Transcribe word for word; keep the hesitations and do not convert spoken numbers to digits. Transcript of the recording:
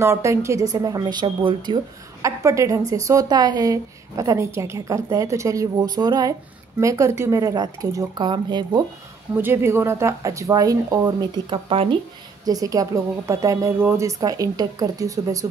नौटंकी, जैसे मैं हमेशा बोलती हूँ, अटपटे ढंग से सोता है, पता नहीं क्या क्या करता है। तो चलिए वो सो रहा है, मैं करती हूँ मेरे रात के जो काम है वो। मुझे भिगोना था अजवाइन और मेथी का पानी। जैसे कि आप लोगों को पता है मैं रोज़ इसका इंटेक करती हूँ सुबह सुबह।